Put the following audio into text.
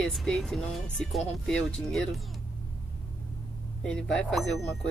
Respeito e não se corromper o dinheiro, ele vai fazer alguma coisa.